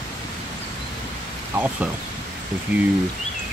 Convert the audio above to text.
Also, if you